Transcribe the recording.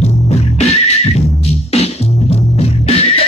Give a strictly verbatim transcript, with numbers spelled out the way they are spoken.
(no speech)